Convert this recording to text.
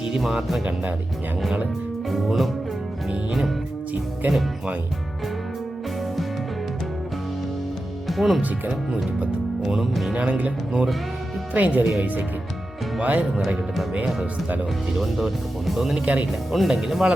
ചിരി മാത്രം കണ്ടാൽ മതി. ഞങ്ങൾ ഊണും മീനും ചിക്കനും വാങ്ങി. ഊണും ചിക്കനും 110, ഊണും മീനാണെങ്കിലും 100. ഇത്രയും ചെറിയ പൈസയ്ക്ക് വയറ് നിറയെ കിട്ടുന്ന വേറൊരു സ്ഥലവും തിരുവനന്തപുരത്ത് ഉണ്ടോയെന്ന് എനിക്കറിയില്ല. ഉണ്ടെങ്കിലും വളരെ.